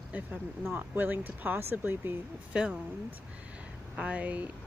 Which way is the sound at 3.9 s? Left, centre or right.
Centre.